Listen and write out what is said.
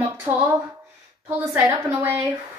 Up tall, pull the side up and away.